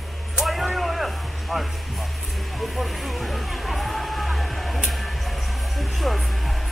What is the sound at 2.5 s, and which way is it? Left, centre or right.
Music, centre.